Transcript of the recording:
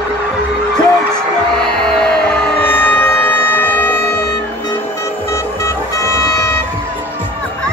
Touchdown!